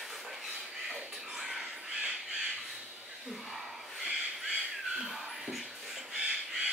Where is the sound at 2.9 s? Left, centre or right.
Centre.